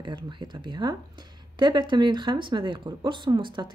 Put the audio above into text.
المحيطة بها. تابع التمرين الخامس، ماذا يقول؟ ارسم مستطيل.